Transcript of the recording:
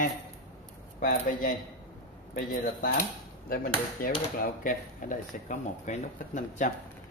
Và bề dày là 8 để mình đeo chéo rất là ok. Ở đây sẽ có một cái nút hít 500.